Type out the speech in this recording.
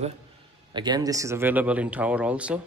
Again, this is available in tower also.